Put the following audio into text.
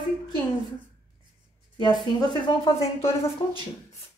e 15. E assim, vocês vão fazendo todas as continhas.